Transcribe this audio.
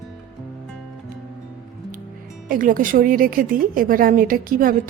এগুলোকে সরিয়ে রেখে দিই। এবার আমি এটা কিভাবে